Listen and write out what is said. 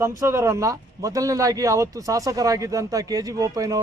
ಸಂಸದರನ್ನು ಮೊದಲನೇದಾಗಿ ಅವತ್ತು ಶಾಸಕರಾಗಿದ್ದಂಥ KG ಬೋಪಯ್ಯನವರು.